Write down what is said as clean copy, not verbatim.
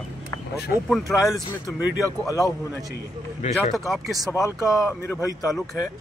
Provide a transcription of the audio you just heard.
और open trials में तो मीडिया को अलाउ होना चाहिए। जहाँ तक आपके सवाल का मेरे भाई ताल्लुक है।